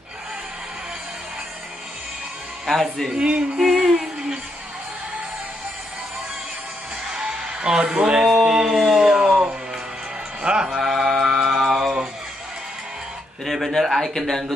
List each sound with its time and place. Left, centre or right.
2.6 s a man's voice: centre
3.2 s music: right
3.5 s music: centre
7.1 s music: right
8.5 s a sound: centre
10.4 s mantra: right
10.7 s mantra: centre
13.5 s a sound: centre
14.1 s speech: centre